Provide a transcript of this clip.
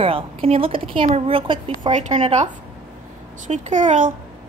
Girl, can you look at the camera real quick before I turn it off? Sweet girl.